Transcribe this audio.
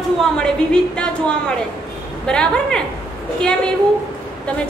જોવા મળે, વિવિધતા જોવા મળે, બરાબર ને? કેમ એવું? તમે